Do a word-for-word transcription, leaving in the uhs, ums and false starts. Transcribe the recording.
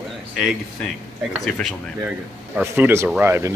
Nice. Egg Thing. That's the Egg thing. official name. Very good. Our food has arrived, and